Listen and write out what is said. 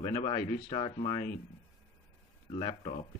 Whenever I restart my laptop,